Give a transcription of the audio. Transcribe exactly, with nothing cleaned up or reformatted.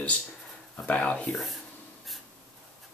About here.